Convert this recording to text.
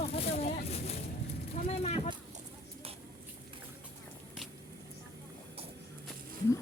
เขาจะแวะ ถ้าไม่มาเขา